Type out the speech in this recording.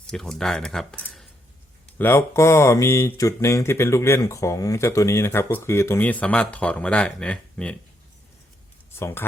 ยืดหดได้นะครับ แล้วก็มีจุดหนึ่งที่เป็นลูกเล่นของเจ้าตัวนี้นะครับ ก็คือตรงนี้สามารถถอดออกมาได้นะนี่ สองข้าง